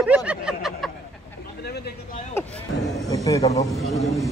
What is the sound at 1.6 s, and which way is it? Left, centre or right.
Speech, left.